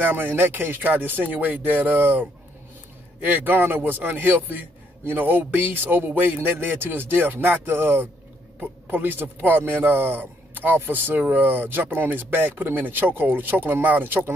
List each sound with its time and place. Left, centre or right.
0.1 s speech: right